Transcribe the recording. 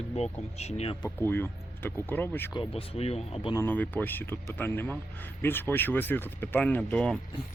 Боком чи ні, пакую в таку коробочку або свою, або на Новій пошті, тут питань нема. Більш хочу висвітлити питання до.